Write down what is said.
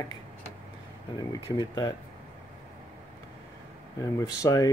And then we commit that. And we've saved.